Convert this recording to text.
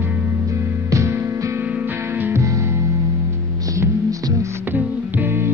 She's just a